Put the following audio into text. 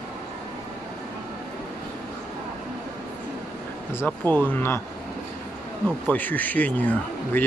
Заполнено, ну, по ощущению, где.